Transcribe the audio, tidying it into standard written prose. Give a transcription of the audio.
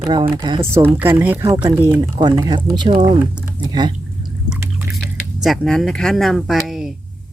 เรานะคะ ผสมกันให้เข้ากันดีก่อนนะคะคุณผู้ชมนะคะ จากนั้นนะคะนำไป